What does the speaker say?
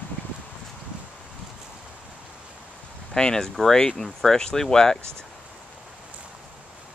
Paint is great and freshly waxed.